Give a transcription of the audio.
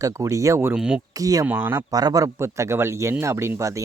இருக்கக்கூடிய ஒரு முக்கியமான பரபரப்பு தகவல் என்ன அப்படின்னு பார்த்தீங்கன்னா.